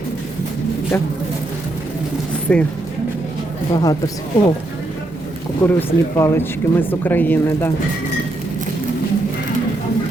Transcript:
Так. Все. Багато всього. О, кукурузні палички. Ми з України, да.